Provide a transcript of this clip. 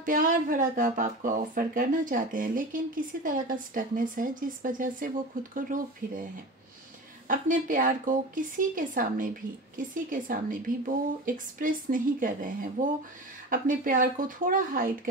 प्यार भरा कप आपको ऑफर करना चाहते हैं, लेकिन किसी तरह का स्टकनेस है जिस वजह से वो खुद को रोक भी रहे हैं। अपने प्यार को किसी के सामने भी वो एक्सप्रेस नहीं कर रहे हैं। वो अपने प्यार को थोड़ा हाइड।